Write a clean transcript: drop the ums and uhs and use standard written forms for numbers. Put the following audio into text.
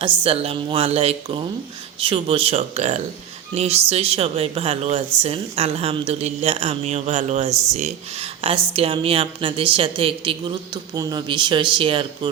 আসসালামু আলাইকুম, শুভ সকাল। নিশ্চয়ই সবাই ভালো আছেন। আলহামদুলিল্লাহ, আমিও ভালো আছি। আজকে আমি আপনাদের সাথে একটি গুরুত্বপূর্ণ বিষয় শেয়ার করব।